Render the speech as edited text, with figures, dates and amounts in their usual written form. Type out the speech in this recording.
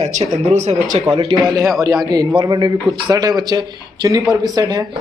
अच्छे तंदुरुस्त है बच्चे, क्वालिटी वाले हैं और यहाँ के इन्वायरमेंट में भी कुछ सेट है बच्चे, चुन्नी पर भी सेट है।